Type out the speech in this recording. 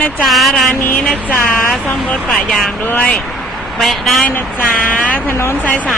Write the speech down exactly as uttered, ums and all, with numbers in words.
นะจ๊ะร้านนี้นะจ๊ะซ่อมรถปะยางด้วย แวะได้นะจ๊ะถนนสายสาม